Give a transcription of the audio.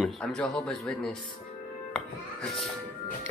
I'm Jehovah's Witness.